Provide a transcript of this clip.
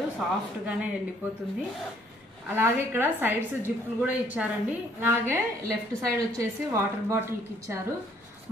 సాఫ్ట్గానే వెళ్ళిపోతుంది. అలాగే ఇక్కడ సైడ్స్ జిప్పులు కూడా ఇచ్చారండి. అలాగే లెఫ్ట్ సైడ్ వచ్చేసి వాటర్ బాటిల్కి ఇచ్చారు.